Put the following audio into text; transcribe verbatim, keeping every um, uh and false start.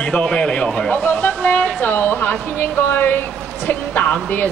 士多啤梨落去啊。我覺得咧就夏天應該清淡啲嘅。